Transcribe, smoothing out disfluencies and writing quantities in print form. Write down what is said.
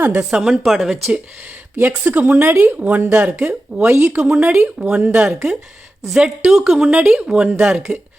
அந்த சமன்பாடை வச்சு எக்ஸுக்கு முன்னாடி 1 தான் இருக்குது, ஒய்க்கு முன்னாடி 1 தான் இருக்குது, Z2க்கு முன்னாடி 1 தான் இருக்குது.